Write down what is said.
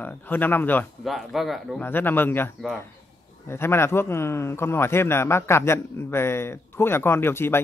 Hơn 5 năm rồi. Dạ vâng ạ, đúng. Mà rất là mừng nhỉ. Vâng. Thay mặt là thuốc, con hỏi thêm là bác cảm nhận về thuốc nhà con điều trị bệnh.